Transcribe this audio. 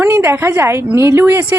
তখনই দেখা যায় নীলু এসে।